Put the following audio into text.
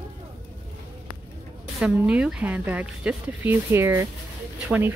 Some new handbags, just a few here, 25.